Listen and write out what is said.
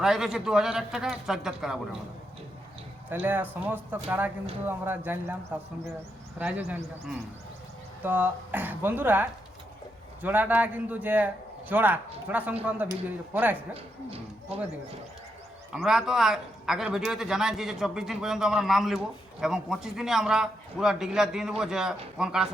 Price রয়েছে 2001 টাকা, 4 দাঁত কাড়া বটে আমাদের। তাহলে সমস্ত কাড়া কিন্তু আমরা জানলাম, তার সঙ্গে প্রাইজও জানলাম। তো বন্ধুরা, জোড়াটা কিন্তু যে জোড়া জোড়া সংক্রান্ত ভিডিও পরে আসবে, কবে দিবে সেটা? আমরা তো আগের ভিডিওতে জানাইছি যে 24 দিন পর্যন্ত আমরা নাম নিব এবং 25 দিনে আমরা পুরো ডিগলার দিয়ে দেবো যে কোন কাড়ার।